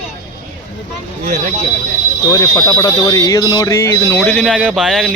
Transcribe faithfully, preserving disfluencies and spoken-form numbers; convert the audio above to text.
ತಗೋರಿ, ಪಟ ಪಟ ತಗೋರಿ. ಇದು ನೋಡ್ರಿ, ಇದು ನೋಡಿದ ಮ್ಯಾಗ ಬಾಯಾಗ.